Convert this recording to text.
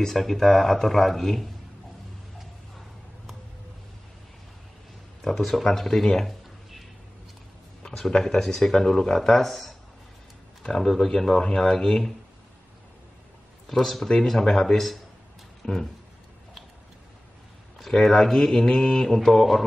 Bisa kita atur lagi. Kita tusukkan seperti ini ya. Sudah kita sisihkan dulu ke atas. Kita ambil bagian bawahnya lagi. Terus seperti ini sampai habis. Sekali lagi ini untuk.